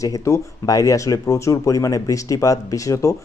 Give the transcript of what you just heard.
যেহেতু বাইরে আসলে প্রচুর পরিমাণে বৃষ্টিপাত, বিশেষত।